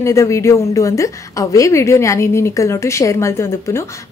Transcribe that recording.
Video ಉಂಡು ಒಂದು ಅವೇ video ನಾನು ಇನ್ನಿ ನಿಕಲ್ ನೋಟು ಶೇರ್ ಮಲ್ತೊಂದುಪ್ಪುನು.